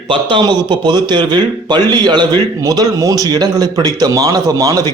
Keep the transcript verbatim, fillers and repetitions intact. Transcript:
பத்தாம் வகுப்பு பொதுத் தேர்வில் பள்ளி அளவில் முதல் மூன்று இடங்களை பிடித்த மாணவ மாணவி.